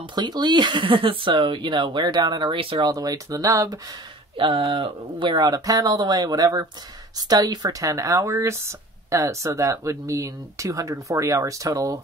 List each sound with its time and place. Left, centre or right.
0.0 s speech: right
2.9 s speech: right
4.4 s speech: right